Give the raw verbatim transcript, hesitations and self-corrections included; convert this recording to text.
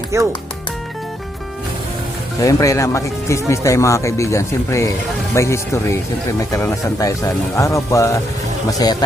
Thank you. So, siyempre na makikichismis tayo, mga kaibigan. Siyempre, by history, siyempre may karanasan tayo sa anong araw pa, masaya tayo.